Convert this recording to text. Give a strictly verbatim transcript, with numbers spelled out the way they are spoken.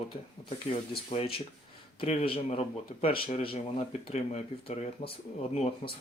Отакий от дисплейчик. Три режими роботи. Перший режим: вона підтримує півтори атмосф... одну атмосферу.